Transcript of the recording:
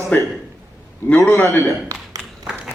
हस्ते निवडून आलेल्या.